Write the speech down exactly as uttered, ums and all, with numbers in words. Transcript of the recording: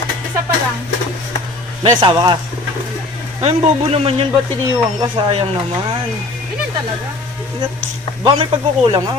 Isa pa lang. May asawa ka? Ay, ang bobo naman yun. Ba't iniwan ka? Sayang naman. Ganyan talaga. Baka may pagkukulang ah.